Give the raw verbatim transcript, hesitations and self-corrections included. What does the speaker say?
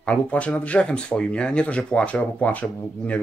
Albo płaczę nad grzechem swoim, nie? Nie to, że płaczę, albo płaczę, bo nie wiem,